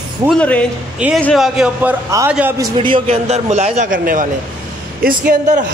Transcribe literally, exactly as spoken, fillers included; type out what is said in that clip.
Full range एक जगह के ऊपर आज आप इस वीडियो के अंदर मुलाहिज़ा करने वाले हैं। इसके अंदर।